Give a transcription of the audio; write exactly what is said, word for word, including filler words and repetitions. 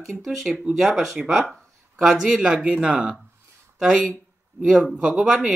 কিন্তু সে পূজা বা সেবা কাজে লাগে না। তাই ভগবানের।